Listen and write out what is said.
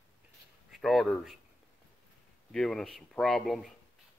Starter's giving us some problems.